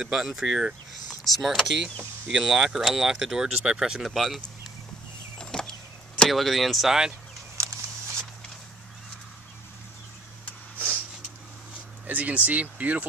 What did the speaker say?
The button for your smart key. You can lock or unlock the door just by pressing the button. Take a look at the inside. As you can see, beautiful.